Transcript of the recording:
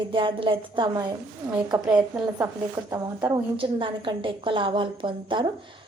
విద్యార్థులు అయితే తమ యొక్క ప్రయత్నాలను సఫలీకృతం అవుతారు. ఊహించిన దానికంటే ఎక్కువ లాభాలు పొందుతారు.